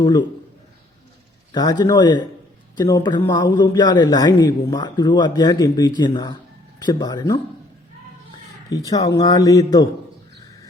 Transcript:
လို့ဒါကျွန်တော်ရဲ့ကျွန်တော်ပထမဦးဆုံးပြတဲ့ line တွေကိုမှသူတို့ကပြန်တင်ပေးခြင်းသာဖြစ်ပါတယ်နော်ဒီ6543။